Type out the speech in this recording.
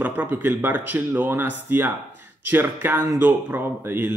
Proprio che il Barcellona stia cercando il